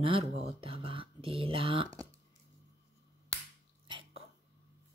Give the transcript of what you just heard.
Una ruota va di là. Ecco.